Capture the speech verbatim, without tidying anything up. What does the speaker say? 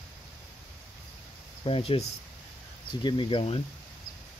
Branches to get me going.